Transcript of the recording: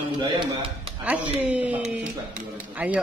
Budaya, Mbak. Asik. Ayo.